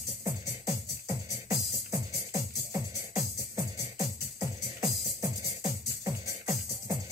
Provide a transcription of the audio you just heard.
(no speech)